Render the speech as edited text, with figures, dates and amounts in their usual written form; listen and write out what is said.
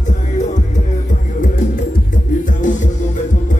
ใจลอยไปเลย แต่ว่าคนก็ไม่ต้อง